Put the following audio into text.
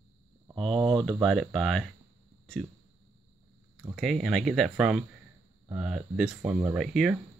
all divided by 2. Okay, and I get that from this formula right here.